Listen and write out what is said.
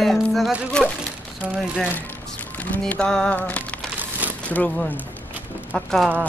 싸가지고 저는 이제 집 갑니다. 여러분, 아까.